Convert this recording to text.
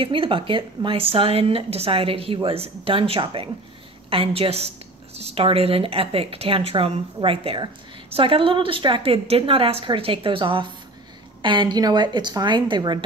Give me the bucket. My son decided he was done shopping and just started an epic tantrum right there. So I got a little distracted, did not ask her to take those off. And you know what? It's fine. They were